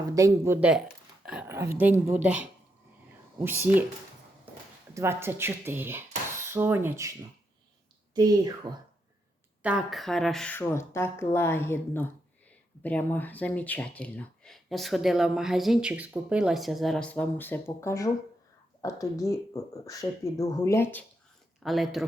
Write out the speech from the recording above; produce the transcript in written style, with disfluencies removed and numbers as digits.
В день буде усі 24. Сонячно, тихо, так хорошо, так лагідно. Прямо замечательно. Я сходила в магазинчик, скупилася, зараз вам усе покажу, а тоді ще піду гулять, але трохи.